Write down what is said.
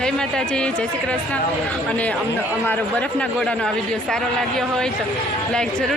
જય માતાજી, જય શ્રી કૃષ્ણ. અને અમારો બરફના ગોળાનો આ વિડીયો સારો લાગ્યો હોય તો લાઈક જરૂર.